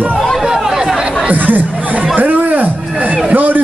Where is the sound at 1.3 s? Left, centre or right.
Right.